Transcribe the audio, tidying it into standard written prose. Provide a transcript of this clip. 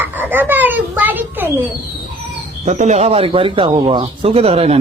অত বারিক বারিক কেনে? তা তো লেখা বারিক বারিক থাকবো বা, চউখে দেখরায় না।